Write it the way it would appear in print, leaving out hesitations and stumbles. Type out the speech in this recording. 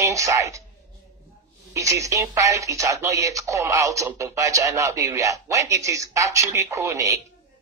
Inside. It is inside, it has not yet come out of the vaginal area. When it is actually chronic,